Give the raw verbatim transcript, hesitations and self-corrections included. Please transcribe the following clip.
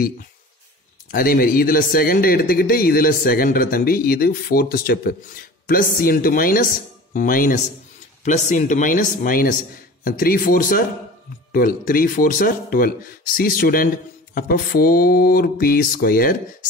அதேமாரி இதில் செகண்ட் எடுத்துக்கிட்டு இதில் செகண்ட்ற தம்பி இது fourth step plus into minus minus plus into minus minus three fours are twelve three fours are twelve see student அப்போ four B square.